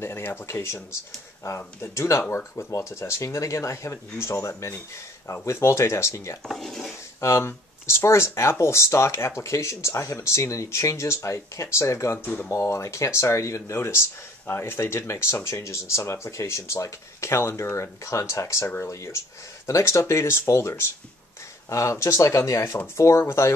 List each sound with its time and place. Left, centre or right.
0.0 s speech: left
6.4 s dishes: centre
7.2 s speech: left